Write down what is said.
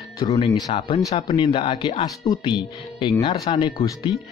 Jroning saben-saben nindakake astuti ing ngarsane Gusti.